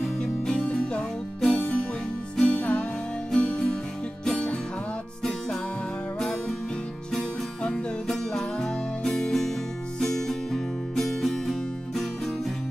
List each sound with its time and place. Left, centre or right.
0.9 s music: centre
8.1 s music: centre